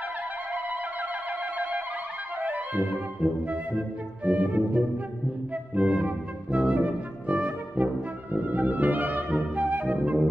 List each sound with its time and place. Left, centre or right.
2.4 s music: right